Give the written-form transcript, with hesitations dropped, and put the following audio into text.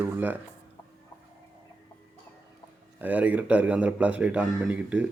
உள்ள வேறு இருட்டாக இருக்குது. அந்த flash light on பண்ணிக்கிட்டு.